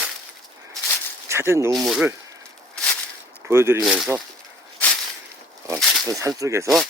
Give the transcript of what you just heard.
찾은 우물을 보여드리면서 깊은 산속에서.